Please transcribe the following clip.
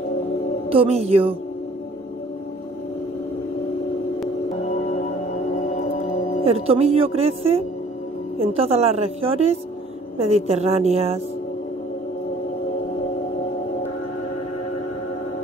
Tomillo. El tomillo crece en todas las regiones mediterráneas.